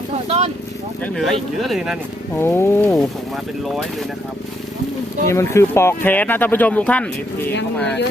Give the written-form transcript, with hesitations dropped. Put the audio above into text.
ต้น ยังเหลืออีกเยอะเลยนะนี่ โอ้ ส่งมาเป็นร้อยเลยนะครับ นี่มันคือปอกแขนนะท่านผู้ชมทุกท่าน เทเข้ามา